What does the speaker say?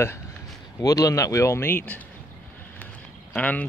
Woodland that we all meet, and